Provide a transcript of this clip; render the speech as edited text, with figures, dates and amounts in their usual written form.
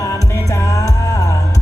านนี่จ้า